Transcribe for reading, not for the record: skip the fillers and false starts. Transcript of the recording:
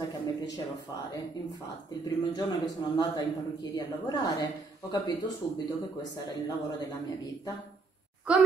Che a me piaceva fare. Infatti, il primo giorno che sono andata in parrucchieria a lavorare, ho capito subito che questo era il lavoro della mia vita. Come